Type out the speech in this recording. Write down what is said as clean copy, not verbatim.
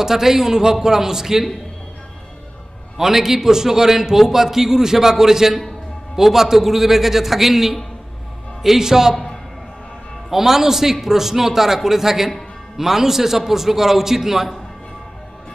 কথাটাই অনুভব করা মুশকিল। অনেকেই প্রশ্ন করেন, প্রভুপাদ কি গুরু সেবা করেছেন, প্রভুপাদ তো গুরুদেবের কাছে থাকেননি। এইসব অমানসিক প্রশ্ন তারা করে থাকেন। মানুষ এসব প্রশ্ন করা উচিত নয়।